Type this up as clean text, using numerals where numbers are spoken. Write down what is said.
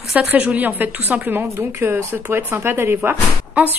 Trouve ça très joli en fait, tout simplement, donc ça pourrait être sympa d'aller voir. Ensuite,